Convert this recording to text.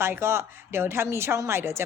ไปก็เดี๋ยวถ้ามีช่องใหม่เดี๋ยวจะ